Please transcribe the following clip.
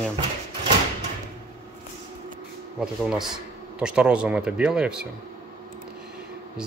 Вот это у нас то, что розовым, это белое все.